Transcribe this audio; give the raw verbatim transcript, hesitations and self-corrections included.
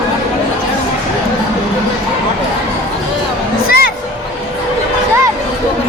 Sir, sir.